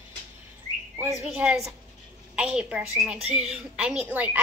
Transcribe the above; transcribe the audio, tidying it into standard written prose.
Was because I hate brushing my teeth. I mean, like,